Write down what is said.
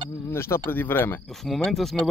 неща преди време. В момента сме.